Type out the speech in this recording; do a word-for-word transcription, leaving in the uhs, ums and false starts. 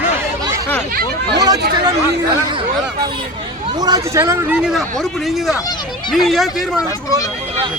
ஊராட்சி செயலாளர் நீங்க தான். ஊராட்சி செயலாளர் நீங்க தான், பொறுப்பு நீங்க தான். நீங்க ஏன் தீர்மானம் வச்சு கொடுக்கல?